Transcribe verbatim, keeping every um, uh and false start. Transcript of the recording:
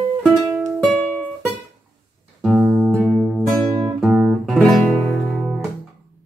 (no speech)